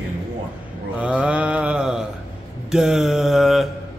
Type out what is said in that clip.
And one. Ah, duh.